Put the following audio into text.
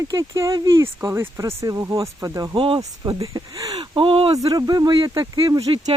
Як і Авіс колись просив у Господа: Господи, о, зроби моє таким життя.